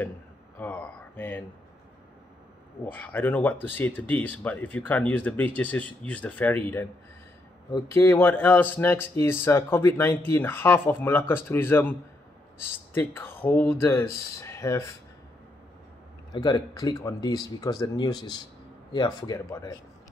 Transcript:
Oh man, oh, I don't know what to say to this, but if you can't use the bridge, just use the ferry then. Okay, what else next is COVID-19. Half of Melaka's tourism stakeholders have... I gotta click on this because the news is... Yeah, forget about that.